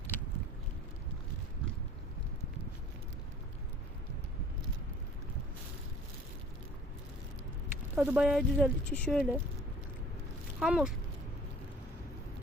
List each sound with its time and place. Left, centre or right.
7.9 s speech: centre
10.6 s speech: centre